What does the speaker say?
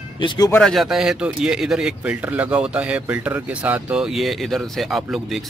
इसके ऊपर आ जाता है तो ये इधर एक फ़िल्टर लगा होता है। फ़िल्टर के साथ ये इधर से आप लोग देख